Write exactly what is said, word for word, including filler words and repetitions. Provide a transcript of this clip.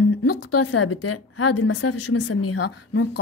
نقطة ثابتة، هذه المسافة شو بنسميها؟ نون.